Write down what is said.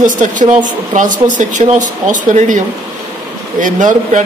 The structure of transverse section of Osphradium, a nerve